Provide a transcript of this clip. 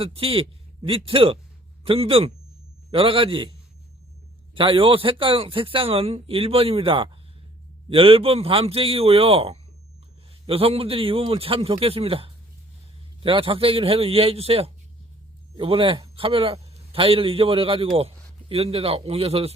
티, 니트 등등 여러가지. 자, 요 색상은 1번입니다. 엷은 밤색이고요. 여성분들이 입으면 참 좋겠습니다. 제가 작대기를 해도 이해해 주세요. 요번에 카메라 다이를 잊어버려 가지고 이런 데다 옮겨서.